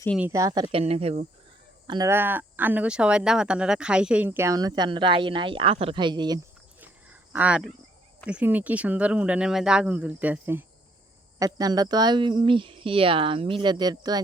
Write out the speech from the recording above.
চিনি আচার কেন খাইব? আপনারা আপনাকে সবাই দাওয়াত, আপনারা খাইছেন কেমন হচ্ছে? আপনারা আইয়েন, আই আচার খাই যাইয়েন। আর দেখছিনি কি সুন্দর উড়ানের মধ্যে আগুন জ্বলতে আছে। আমরা তো ইয়া মিলাদের তো।